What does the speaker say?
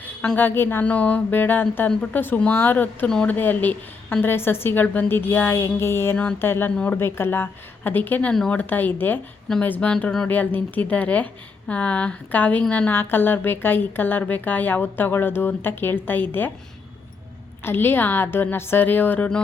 ಹಂಗಾಗಿ ನಾನು ಬೇಡ ಅಂತ ಅಂದ್ಬಿಟ್ಟು ಸುಮಾರು ಹೊತ್ತು ನೋಡಿದೆ ಅಲ್ಲಿ. ಅಂದರೆ ಸಸಿಗಳು ಬಂದಿದೆಯಾ, ಹೆಂಗೆ ಏನು ಅಂತ ಎಲ್ಲ ನೋಡಬೇಕಲ್ಲ, ಅದಕ್ಕೆ ನಾನು ನೋಡ್ತಾ ಇದ್ದೆ. ನಮ್ಮ ಯಜಮಾನ್ರು ನೋಡಿ ಅಲ್ಲಿ ನಿಂತಿದ್ದಾರೆ. ಕಾವಿಗೆ ನಾನು ಆ ಕಲರ್ ಬೇಕಾ, ಈ ಕಲರ್ ಬೇಕಾ, ಯಾವ್ದು ತಗೊಳ್ಳೋದು ಅಂತ ಕೇಳ್ತಾ ಇದ್ದೆ. ಅಲ್ಲಿ ಅದು ನರ್ಸರಿಯವರು.